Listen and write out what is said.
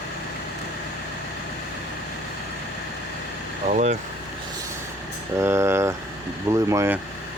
Але блимає.